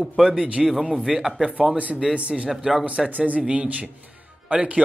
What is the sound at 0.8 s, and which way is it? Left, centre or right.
Speech, centre.